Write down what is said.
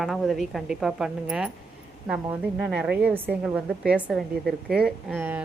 பண உதவி கண்டிப்பாக பண்ணுங்கள். நம்ம வந்து இன்னும் நிறைய விஷயங்கள் வந்து பேச வேண்டியது இருக்குது.